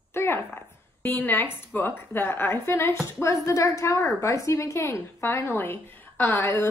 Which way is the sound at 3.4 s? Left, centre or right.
Left.